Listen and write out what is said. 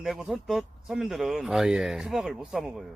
내고 선뜻 서민들은 아, 예. 수박을 못 사 먹어요.